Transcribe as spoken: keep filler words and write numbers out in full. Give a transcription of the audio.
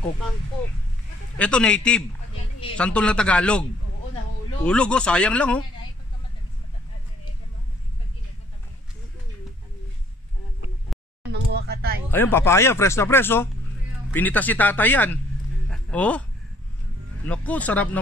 Bangkok. Ito native. Santol na Tagalog. Oo, nahulog. Ulog oh, sayang lang oh. Mm-mm. Manguha ka tayo. Ayun, papaya, fresh na fresh oh. Pinitas si tatay yan. Oh. Naku, sarap na.